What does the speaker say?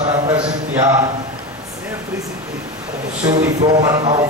Para presentear o seu diploma ao